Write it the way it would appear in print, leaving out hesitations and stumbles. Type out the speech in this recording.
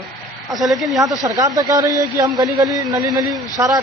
अच्छा, लेकिन यहाँ तो सरकार तो कह रही है कि हम गली गली नली नली सारा।